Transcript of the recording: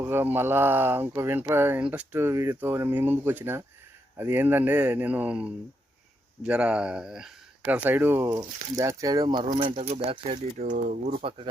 మళ్ళా ఇంకో ఇంట్రెస్ట్ వీడియోతో మీ ముందుకు వచ్చిన. అది ఏంటంటే, నేను జర ఇక్కడ side back side మా రూమ్మేట్కు బ్యాక్ సైడ్ ఇటు ఊరు పక్కకు.